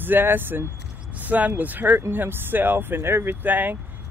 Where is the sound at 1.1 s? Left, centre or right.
Right.